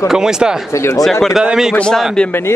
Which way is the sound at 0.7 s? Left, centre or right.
Left.